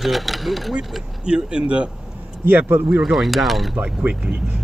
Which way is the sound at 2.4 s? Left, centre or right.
Right.